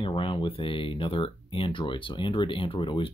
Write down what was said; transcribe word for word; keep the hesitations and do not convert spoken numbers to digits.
Around with a, another Android. So Android to Android always.